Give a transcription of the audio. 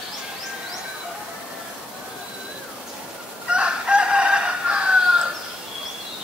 (no speech)